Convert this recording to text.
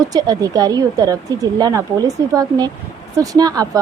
ઉચ્ચ અધિકારીઓ તરફથી જિલ્લાના પોલીસ વિભાગને સૂચના આપવામાં.